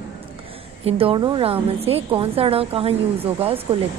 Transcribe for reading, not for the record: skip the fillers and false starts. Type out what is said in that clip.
इन दोनों रा में से कौन सा ण कहाँ यूज होगा उसको लिख।